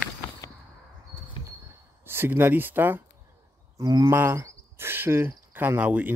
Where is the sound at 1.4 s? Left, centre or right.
Left.